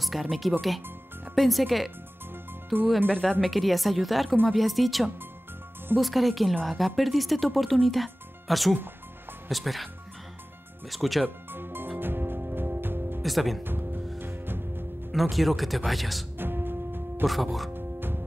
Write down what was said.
Buscar, me equivoqué. Pensé que tú en verdad me querías ayudar, como habías dicho. Buscaré quien lo haga. Perdiste tu oportunidad. Arzu, espera. Escucha. Está bien. No quiero que te vayas. Por favor.